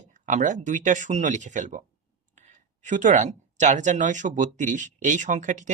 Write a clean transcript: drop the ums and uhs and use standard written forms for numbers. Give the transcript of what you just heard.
আমরা দুইটা শূন্য লিখে ফেলব। সুতরাং 4932 এই সংখ্যাটিতে।